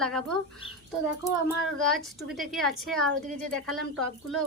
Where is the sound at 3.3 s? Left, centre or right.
Right.